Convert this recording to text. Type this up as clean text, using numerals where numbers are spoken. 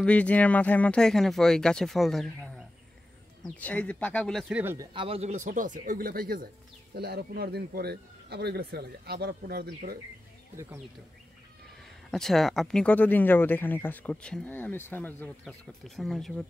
20 দিনের মাথায় মাথায় এখানে ওই গাছে ফল ধরে। হ্যাঁ। আচ্ছা। এই যে পাকাগুলো ছিঁড়ে ফেলবে, আবার যেগুলো ছোট আছে ওইগুলো পাইকে যায়, তাহলে আরো 15 দিন পরে আবার ওইগুলো ছেঁড়া লাগে, আবার 15 দিন পরে এরকমই তো। আচ্ছা, আপনি কতদিন যাবত এখানে কাজ করছেন? হ্যাঁ, আমি 6 মাস যাবত কাজ করতেছি। 6 মাস যাবত।